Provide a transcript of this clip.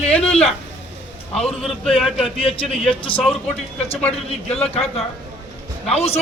ಏನೂ ಇಲ್ಲ. ಅವ್ರ ವಿರುದ್ಧ ಯಾಕೆ ಅತಿ ಹೆಚ್ಚಿನ ಎಷ್ಟು ಸಾವಿರ ಕೋಟಿ ಖರ್ಚು ಮಾಡಿದ್ರು ನೀವು ಗೆಲ್ಲಕ್ಕಾತ? ನಾವು.